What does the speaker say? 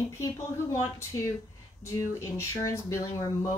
People who want to do insurance billing remotely.